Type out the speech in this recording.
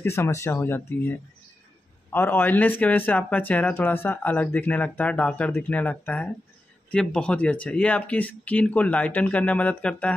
की समस्या हो जाती है और ऑयलनेस की वजह से आपका चेहरा थोड़ा सा अलग दिखने लगता है, डार्कर दिखने लगता है। तो ये बहुत ही अच्छा है, ये आपकी स्किन को लाइटन करने में मदद करता है।